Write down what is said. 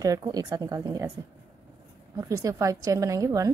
Thread को एक साथ निकाल देंगे ऐसे, और फिर से 5 चेन बनाएंगे। 1।